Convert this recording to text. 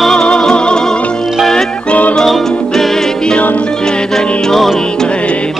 Le colombe bianche dell'oltremare.